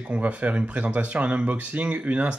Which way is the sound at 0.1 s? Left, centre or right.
Right.